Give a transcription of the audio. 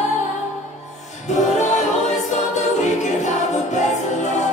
But I always thought that we could have a better love.